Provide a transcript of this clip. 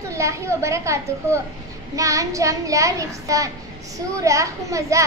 அல்லாஹி வபரகாத்துஹு. நான் ஜம்லா ரிஃப்சான். சூரா ஹுமஸா.